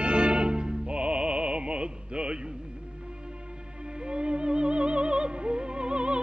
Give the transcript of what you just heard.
Вам отдаю.